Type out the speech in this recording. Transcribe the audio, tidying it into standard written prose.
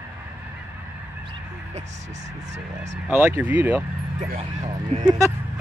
It's so awesome. I like your view, Dale. Oh, man.